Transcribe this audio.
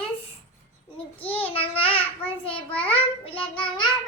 இன்னைக்கு நாங்கள் அப்பம் செய்ய போகிறோம். விளக்காங்க.